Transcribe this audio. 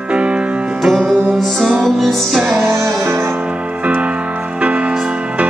Above us on the sky.